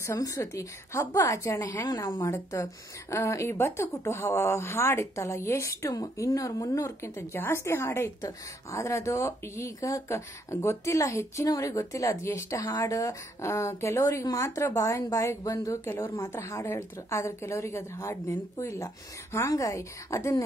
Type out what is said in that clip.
ಸಂಸ್ಕೃತಿ ಹಬ್ಬ ಆಚರಣೆ ಹೆಂಗೆ ನಾವು ಮಾಡುತ್ತೆ. ಈ ಭತ್ತ ಕುಟ್ಟು ಹಾಡಿತ್ತಲ್ಲ, ಎಷ್ಟು 200-300ಕ್ಕಿಂತ ಜಾಸ್ತಿ ಹಾಡೇ ಇತ್ತು. ಆದ್ರೆ ಅದು ಈಗ ಗೊತ್ತಿಲ್ಲ, ಹೆಚ್ಚಿನವ್ರಿಗೆ ಗೊತ್ತಿಲ್ಲ ಅದು ಎಷ್ಟು ಹಾಡು. ಕೆಲವ್ರಿಗೆ ಮಾತ್ರ ಬಾಯಿಂದ ಬಾಯಿಗೆ ಬಂದು ಕೆಲವ್ರು ಮಾತ್ರ ಹಾಡು ಹೇಳ್ತಾರೆ, ಆದ್ರೆ ಕೆಲವ್ರಿಗೆ ಅದ್ರ ಹಾಡು ನೆನಪು ಇಲ್ಲ. ಹಾಗಾಗಿ ಅದನ್ನ.